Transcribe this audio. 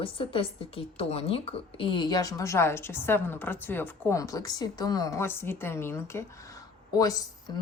Ось це теж такий тонік, і я ж вважаю, що все воно працює в комплексі, тому ось вітамінки, ось.